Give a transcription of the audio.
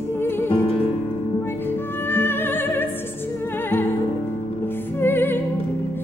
Mein Herz ist schwer, ich finde.